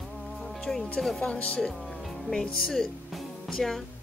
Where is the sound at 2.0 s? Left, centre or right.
Centre.